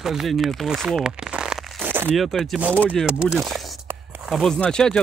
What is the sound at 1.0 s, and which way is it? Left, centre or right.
Crumpling, right.